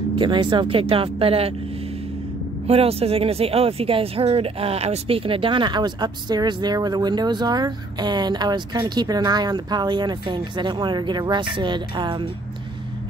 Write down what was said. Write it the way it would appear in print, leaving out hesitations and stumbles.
Get myself kicked off. But what else was I going to say? Oh, if you guys heard, I was speaking to Donna. I was upstairs there where the windows are, and I was kind of keeping an eye on the Pollyanna thing because I didn't want her to get arrested.